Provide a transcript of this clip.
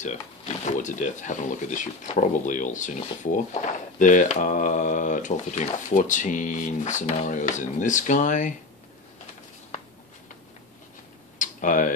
To be bored to death having a look at this. You've probably all seen it before. There are 12, 13, 14 scenarios in this guy. I